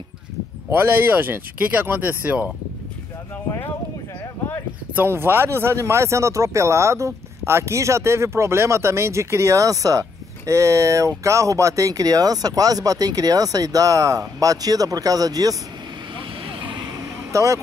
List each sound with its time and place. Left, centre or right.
0.7 s speech: right
4.9 s speech: right
16.4 s vehicle: right
17.3 s speech: right